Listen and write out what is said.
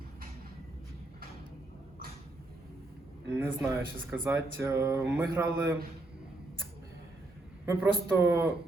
Не знаю, що сказати. Ми грали. Ми просто.